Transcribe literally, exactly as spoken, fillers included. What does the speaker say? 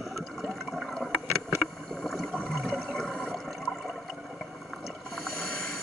(no speech)